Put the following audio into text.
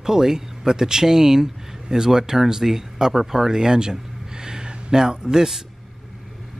Pulley, but the chain is what turns the upper part of the engine. Now this